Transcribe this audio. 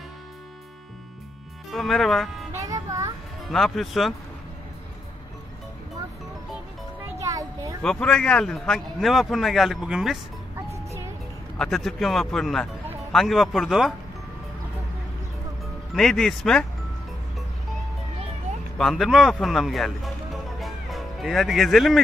Merhaba. Merhaba. Ne yapıyorsun? Vapur gemisine geldim. Vapura geldin. Ne vapuruna geldik bugün biz? Atatürk. Atatürk'ün vapuruna. Hangi vapurdu o? Atatürk'ün vapuru. Neydi ismi? Neydi? Bandırma vapuruna mı geldik? İyi, hadi gezelim mi?